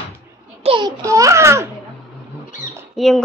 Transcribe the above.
ये।